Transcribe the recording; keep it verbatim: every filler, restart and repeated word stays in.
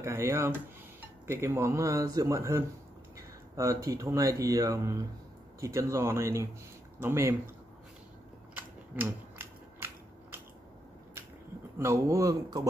Cái cái cái món rượu mận hơn. À, thịt hôm nay thì thịt chân giò này thì nó mềm. Ừ. Nấu cậu.